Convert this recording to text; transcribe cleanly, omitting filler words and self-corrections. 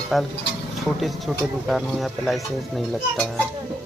नेपाल के छोटे से छोटे दुकान हो, यहाँ पे लाइसेंस नहीं लगता है।